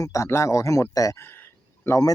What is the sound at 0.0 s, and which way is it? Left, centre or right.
Speech, left.